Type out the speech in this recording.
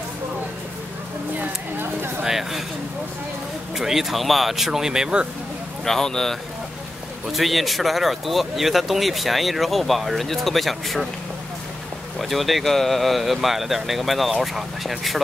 哎呀，嘴一疼吧，吃东西没味儿。然后呢，我最近吃的还有点多，因为它东西便宜之后吧，人就特别想吃。我就这个买了点那个麦当劳啥的，先吃了。